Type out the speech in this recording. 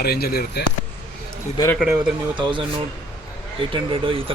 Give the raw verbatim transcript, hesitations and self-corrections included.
ರೇಂಜಲ್ಲಿ ಇರುತ್ತೆ. ಇದು ಬೇರೆ ಕಡೆ ಹೋದರೆ ನೀವು thousand eight hundred ಈ ಥರ.